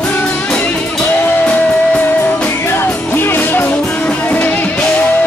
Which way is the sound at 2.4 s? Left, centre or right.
Left.